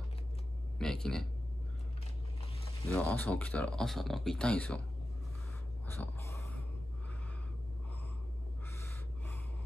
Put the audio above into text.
免疫ね。で、朝起きたら、朝なんか痛いんですよ。朝。